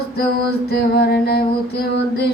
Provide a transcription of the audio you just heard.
বুঝতে বুঝতে পারে নাই, বুথির মধ্যে।